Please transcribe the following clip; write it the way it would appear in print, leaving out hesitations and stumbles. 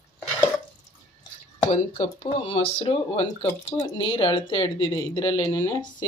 1 ಕಪ್ಪು ಮೊಸರು, 1 ಕಪ್ಪು ನೀರು ಅಳತೆ ಹಿಡ್ದಿದೆ. ಇದರಲ್ಲೇನೆ.